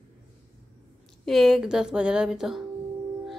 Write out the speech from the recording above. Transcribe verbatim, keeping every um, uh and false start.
एक दस बज रहा है अभी तो।